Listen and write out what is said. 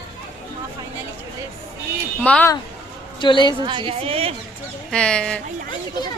মা চলে এসেছি। হ্যাঁ।